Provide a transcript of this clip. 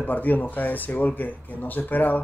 Partido nos cae ese gol que no se esperaba.